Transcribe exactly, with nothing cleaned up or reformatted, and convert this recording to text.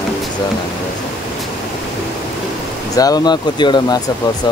जाल हानेर छ। जालमा कतिवटा माछा पर्छ।